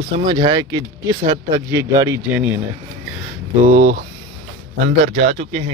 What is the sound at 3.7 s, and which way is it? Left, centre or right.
Speech, right.